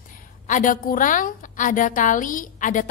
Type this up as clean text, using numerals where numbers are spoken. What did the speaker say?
Ada kurang, ada kali, ada